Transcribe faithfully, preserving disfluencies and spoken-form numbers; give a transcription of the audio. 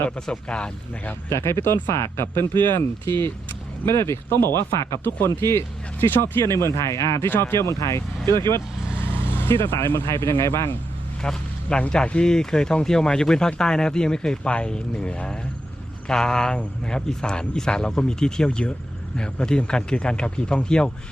ปิดประสบการณ์นะครับ อยากให้พี่ต้นฝากกับเพื่อนๆที่ไม่ได้ดิต้องบอกว่าฝากกับทุกคนที่ที่ชอบเที่ยวในเมืองไทยอ่าที่ชอบเที่ยวเมืองไทยพี่ต้นคิดว่าที่ต่างๆในเมืองไทยเป็นยังไงบ้าง ครับหลังจากที่เคยท่องเที่ยวมายกเว้นภาคใต้นะครับที่ยังไม่เคยไปเหนือกลางนะครับ อีสานอีสานเราก็มีที่เที่ยวเยอะนะครับและที่สำคัญคือการขับขี่ท่องเที่ยว